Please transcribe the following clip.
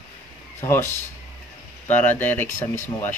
Sa hose para direct sa mismo washer.